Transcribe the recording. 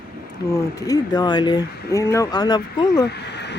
От, і далі. А навколо.